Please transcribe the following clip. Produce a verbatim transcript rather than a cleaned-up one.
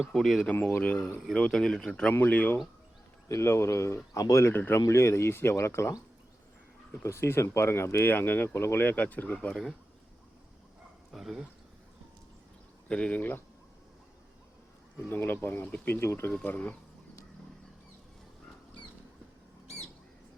கூடியது நம்ம ஒரு இருபத்தஞ்சி லிட்டர் ட்ரம்முலேயோ இல்லை ஒரு ஐம்பது லிட்டர் ட்ரம்முலேயோ இதை ஈஸியாக வளர்க்கலாம். இப்போ சீசன் பாருங்கள், அப்படியே அங்கங்கே கொலை கொலையாக காய்ச்சிருக்கு பாருங்கள். பாருங்கள், தெரியுதுங்களா? இன்னும் கூட பாருங்கள், அப்படியே பிஞ்சு விட்ருக்கு பாருங்கள்.